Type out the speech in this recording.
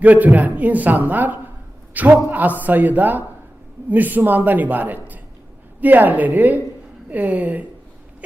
Götüren insanlar çok az sayıda Müslümandan ibaretti. Diğerleri.